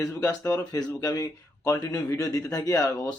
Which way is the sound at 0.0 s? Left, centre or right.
Left.